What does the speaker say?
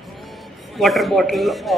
water bottle.